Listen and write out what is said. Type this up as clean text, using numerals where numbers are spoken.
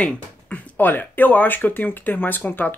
Bem, olha, eu acho que eu tenho que ter mais contato.